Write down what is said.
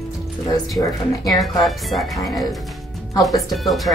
So those two are from the ear clips that kind of help us to filter